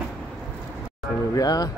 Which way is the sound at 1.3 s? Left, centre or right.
Left.